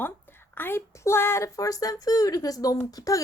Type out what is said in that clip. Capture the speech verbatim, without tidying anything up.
I pled for some food. 그래서 너무 부탁.